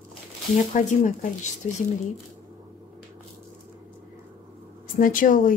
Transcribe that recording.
Необходимое количество земли. Сначала